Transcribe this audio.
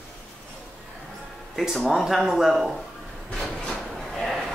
Takes a long time to level.